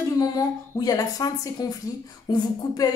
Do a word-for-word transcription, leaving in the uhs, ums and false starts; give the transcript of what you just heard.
Du moment où il y a la fin de ces conflits, où vous coupez